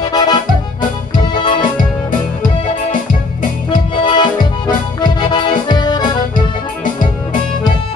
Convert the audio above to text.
(no speech)